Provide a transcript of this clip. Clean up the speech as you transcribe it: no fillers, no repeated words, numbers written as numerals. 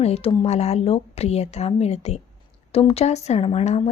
तुम्हाला लोकप्रियता मिळते. तुमच्या सन्मानामध्ये.